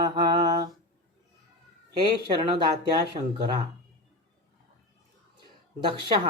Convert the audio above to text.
हे शरणदात्या शंकरा, दक्षः.